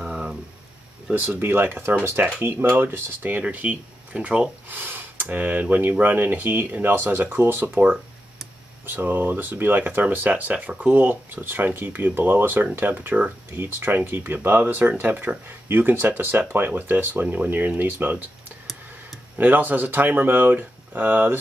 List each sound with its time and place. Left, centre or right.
0.1 s a sound: centre
1.1 s speech: right
4.6 s speech: right
13.5 s speech: right
19.3 s speech: right